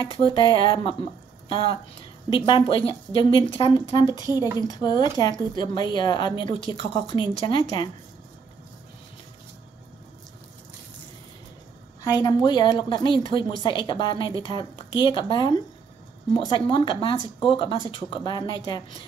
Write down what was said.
ធ្វើតែនេះបាន ពួកយើងមានច្រើនច្រើនវិធីដែលយើងធ្វើចា គឺដើម្បីឲ្យមានរសជាតិខុសៗគ្នាអញ្ចឹងណាចា។ ហើយណាមួយឡុកឡាក់នេះយើងធ្វើជាមួយសាច់អីក៏បានដែរ ដូចថាបង្គាក៏បាន មកសាច់មាន់ក៏បាន សាច់គោក៏បាន សាច់ជ្រូកក៏បានដែរចា។